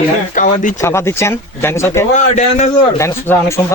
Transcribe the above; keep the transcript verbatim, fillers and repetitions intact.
খাবার দিচ্ছে। খাবার দিচ্ছেন ডাইনোসরকে। ডাইনোসর। ডাইনোসরটা অনেক সুন্দর।